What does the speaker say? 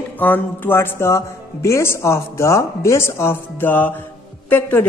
On towards the base of the pectoral.